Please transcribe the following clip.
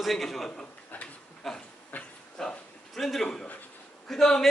선생님 계셔가지고. 자, 브랜드를 보죠. 그 다음에.